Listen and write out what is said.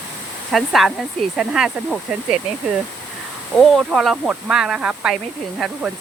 ชั้น 3 ชั้น 4 ชั้น 5 ชั้น 6 ชั้น 7 นี่คือ โอ้ทรหดมากนะคะ ไปไม่ถึงค่ะทุกคน